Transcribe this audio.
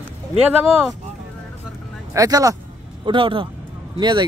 নিয়ে যাবো। এই চলো, উঠো উঠো, নিয়ে যাই।